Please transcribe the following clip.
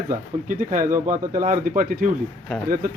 पण किती खायचं बाबा, आता त्याला अर्धी पाटी ठेवली तर त्यातलं.